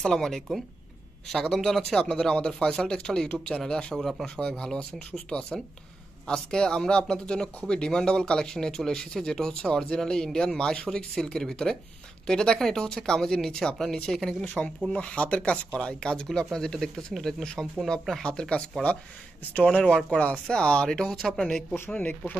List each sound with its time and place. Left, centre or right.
0.0 s speech: centre
14.9 s speech: left; by 21.4 s centre
21.9 s speech: left